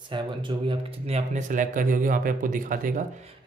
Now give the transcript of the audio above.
7, जो भी आप जितनी आपने सेलेक्ट करी होगी वहाँ पे आपको दिखा देगा।